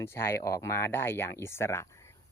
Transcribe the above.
ชัยออกมาได้อย่างอิสระ